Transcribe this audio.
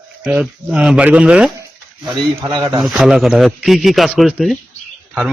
বাড়ি কোন জায়গায়? বাড়ি ফালাকাটা। ফালাকাটা। কি কি কাজ করিস তুই?